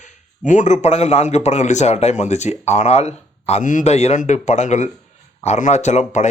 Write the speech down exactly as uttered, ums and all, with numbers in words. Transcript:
மூன்று படங்கள் நான்கு படங்கள் ரிலீஸ் ஆகிற டைம் வந்துச்சு. ஆனால் அந்த இரண்டு படங்கள் அருணாச்சலம் படை.